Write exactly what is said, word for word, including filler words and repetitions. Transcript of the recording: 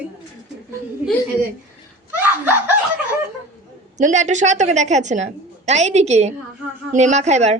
নন্দা একটু সর, তোকে দেখা যাচ্ছে না। এইদিকে নে, মা খাইবার।